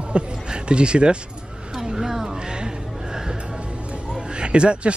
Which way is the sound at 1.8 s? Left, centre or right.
Centre.